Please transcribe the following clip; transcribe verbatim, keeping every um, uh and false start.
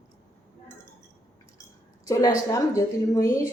চলে আসলাম জ্যোতির্ময়ী।